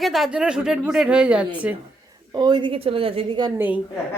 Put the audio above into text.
তার জন্য শুটেড বুটেড হয়ে যাচ্ছে। ও ওইদিকে চলে গেছে, এদিকে আর নেই।